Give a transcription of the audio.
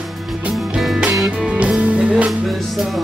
Is this